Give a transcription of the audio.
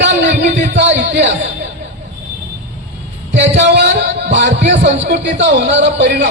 निर्मितीचा इतिहास, त्याच्यावर भारतीय संस्कृतीचा होणारा परिणाम.